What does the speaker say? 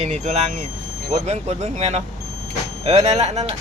นี่ตัวล่างนี่กดเบิ้งกดเบิ้งแม่นเนาะ เออนั่นละนั่นละ